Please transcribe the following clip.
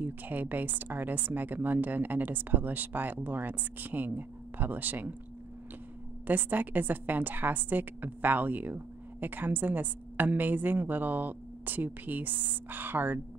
UK-based artist Mega Munden, and it is published by Lawrence King Publishing. This deck is a fantastic value. It comes in this amazing little two-piece hard